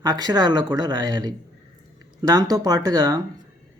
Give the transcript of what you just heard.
అక్షరాల్లో కూడా రాయాలి. దాంతోపాటుగా.